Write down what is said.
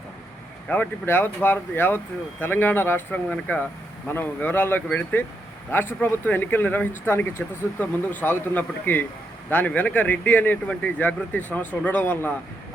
కాబట్టి ఇప్పుడు యావత్ తెలంగాణ రాష్ట్రం కనుక మనం వివరాల్లోకి వెళితే, రాష్ట్ర ప్రభుత్వం ఎన్నికలు నిర్వహించడానికి చిత్తశుద్ధితో ముందుకు సాగుతున్నప్పటికీ దాని వెనుక రెడ్డి అనేటువంటి జాగృతి సంస్థ ఉండడం వలన.